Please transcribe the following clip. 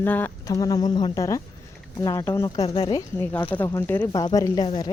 ಅಣ್ಣ ತಮ್ಮನ ಮುಂದೆ ಹೊಂಟಾರ. ಅಲ್ಲಿ ಆಟೋನು ಕರ್ದಾರಿ. ಈಗ ಆಟೋದಾಗ ಹೊಂಟೀವ್ರಿ. ಬಾಬಾರ್ ಇಲ್ಲೇ ಅದಾರೆ.